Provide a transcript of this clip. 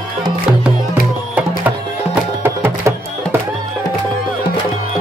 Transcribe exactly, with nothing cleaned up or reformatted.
(no speech)